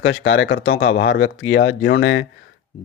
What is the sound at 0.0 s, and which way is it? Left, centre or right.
Speech, left.